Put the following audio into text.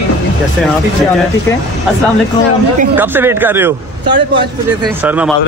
कैसे हैं आप? ठीक है। अस्सलाम वालेकुम। कब से वेट कर रहे हो? 5:30 बजे से। सर मैं।